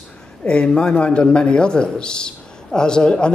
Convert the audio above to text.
in my mind and many others, as an